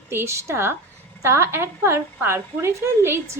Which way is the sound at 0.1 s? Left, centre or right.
Right.